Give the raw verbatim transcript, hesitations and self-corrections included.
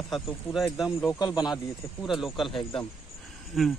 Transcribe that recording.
था तो पूरा एकदम लोकल बना दिए थे, पूरा लोकल है एकदम। हम्म।